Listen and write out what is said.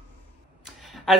As